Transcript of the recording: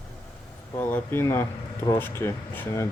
Впала піна трошки чи не.